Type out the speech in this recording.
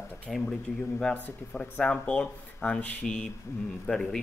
Cambridge University, for example, and she very